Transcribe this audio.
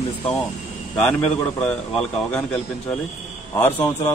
ఇస్తామో దాని మీద కూడా వాళ్ళకి అవగాహన కల్పించాలి. 6 సంవత్సరాల.